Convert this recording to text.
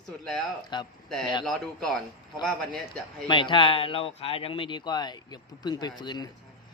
สุดแล้ว ครับ แต่รอดูก่อน เพราะว่าวันนี้จะพยายาม ไม่ถ้าเราขายังไม่ดีก็อย่าเพิ่งไปฝืน ใช่ใช่